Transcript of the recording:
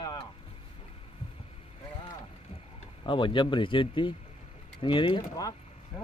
Wadya bracelet ti. Ngiri.